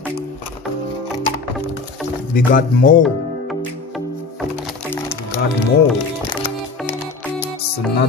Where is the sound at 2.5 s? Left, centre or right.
Left.